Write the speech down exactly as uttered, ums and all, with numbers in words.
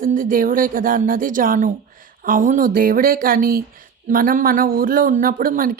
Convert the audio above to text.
దేవుడే కదా అన్నది జాను. అవును దేవుడే, కానీ మనం మన ఊర్లో ఉన్నప్పుడు మనకి.